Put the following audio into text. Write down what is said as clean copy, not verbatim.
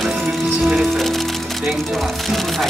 그래서 눈빛이 변했어요. 냉정한 승부사의.